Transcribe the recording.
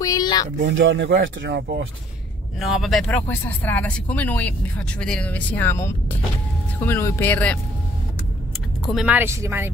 Quella. Buongiorno, questo siamo a posto. No, vabbè, però questa strada, siccome noi, vi faccio vedere dove siamo, siccome noi per come mare ci rimane.